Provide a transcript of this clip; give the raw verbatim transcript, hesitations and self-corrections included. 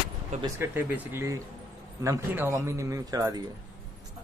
तो बिस्किट थे बेसिकली नमकीन और मम्मी ने चढ़ा दी है।